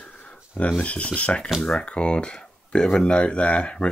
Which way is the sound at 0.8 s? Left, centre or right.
Left.